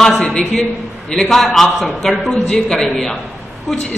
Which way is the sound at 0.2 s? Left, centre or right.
Centre.